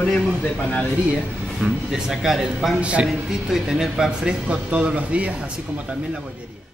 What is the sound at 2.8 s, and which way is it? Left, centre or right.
Speech, centre.